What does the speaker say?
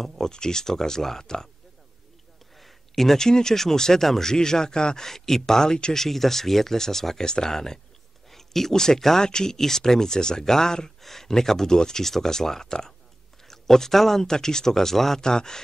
Od čistoga zlata. I načinit ćeš mu 7 žižaka i palit ćeš ih da svijetle sa svake strane. I usekači i spremice za gar neka budu od čistoga zlata. Od talanta čistoga zlata.